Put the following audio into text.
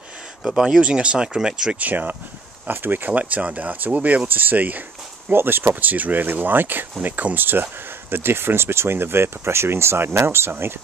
But by using a psychrometric chart, after we collect our data, we'll be able to see what this property is really like when it comes to the difference between the vapour pressure inside and outside.